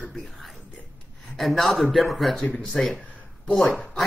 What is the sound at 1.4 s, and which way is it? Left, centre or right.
Speech, centre.